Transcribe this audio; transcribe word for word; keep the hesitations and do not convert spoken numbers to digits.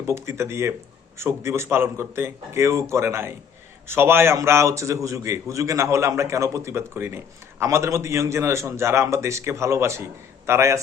বক্তৃতা দিয়ে শোক দিবস পালন করতে? কেউ করে নাই। সবাই আমরা হচ্ছে যে হুজুগে হুজুগে না হলে আমরা কেন প্রতিবাদ করিনি? আমাদের মধ্যে ইয়ং জেনারেশন যারা আমরা দেশকে ভালোবাসি, তারাই।